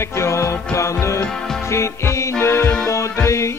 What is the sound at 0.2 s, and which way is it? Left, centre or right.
Music, left.